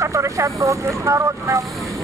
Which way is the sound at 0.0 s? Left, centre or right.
Right.